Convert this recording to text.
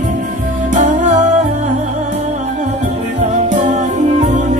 啊，袂当放。